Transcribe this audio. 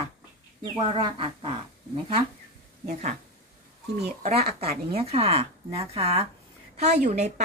เรียกว่ารากอากาศเห็นไหมคะ เนี่ยค่ะ ที่มีรากอากาศอย่างเงี้ยค่ะนะคะ ถ้าอยู่ใน